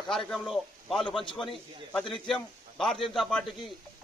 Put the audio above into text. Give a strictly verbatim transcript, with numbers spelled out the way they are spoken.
కార్యక్రమంలో పాలు పంచుకొని ప్రతినిత్యం భారతీయ జనతా పార్టీకి.